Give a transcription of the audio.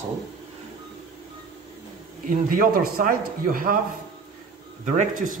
In the other side, you have the rectus.